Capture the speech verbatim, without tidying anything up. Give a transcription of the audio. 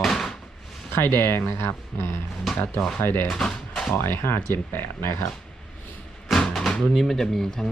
ค่ายแดงนะครับอ่าการ์ดจอค่ายแดง Core ไอ ห้า Gen แปด นะครับ อ่ารุ่นนี้มันจะมีทั้ง